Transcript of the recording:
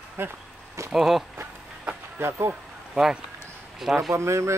Oho. Yako. Wai. Apa me.